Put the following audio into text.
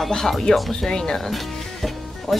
好不好用，所以呢，我。